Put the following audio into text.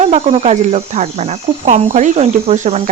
বা কোনো কাজের লোক থাকবে না। খুব কম ঘরেই 24/7।